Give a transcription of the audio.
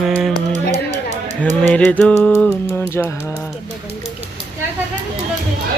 मेरे दोनों जहां।